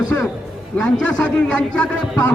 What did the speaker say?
यांच्यासाठी यांच्याकडे पाहून.